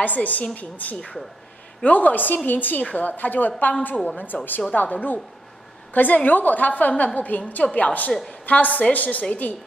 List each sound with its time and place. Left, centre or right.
0.0 s a woman's voice: left